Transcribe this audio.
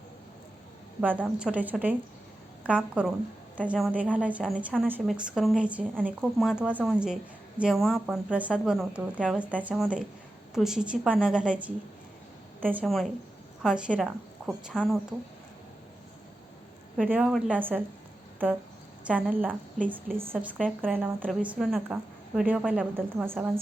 बदाम छोटे छोटे काप करून त्याच्यामध्ये घालायचे आणि छान असे मिक्स करून घ्यायचे. आणि खूप महत्त्वाचं म्हणजे जेव्हा आपण प्रसाद बनवतो त्यावेळेस त्याच्यामध्ये तुळशीची पानं घालायची, त्याच्यामुळे हा शिरा खूप छान होतो. व्हिडिओ आवडला असेल तर चॅनलला please please subscribe करायला मात्र विसरू नका. व्हिडिओ पाहिल्याबद्दल तुम्हा सर्वांचे.